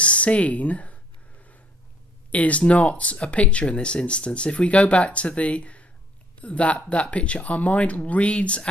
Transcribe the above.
Seen is not a picture in this instance. If we go back to that picture, our mind reads